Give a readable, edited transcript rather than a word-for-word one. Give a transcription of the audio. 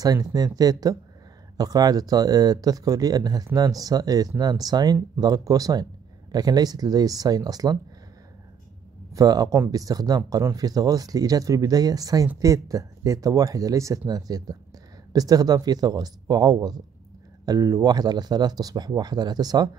Sine 2 ثيتا، القاعدة تذكر لي أنها 2 sine ضرب cosine، لكن ليست لدي ال sine أصلا، فأقوم باستخدام قانون فيثاغورس لإيجاد في البداية sine theta، theta واحدة ليس 2 ثيتا. باستخدام فيثاغورس أعوض 1 على 3 تصبح 1 على 9.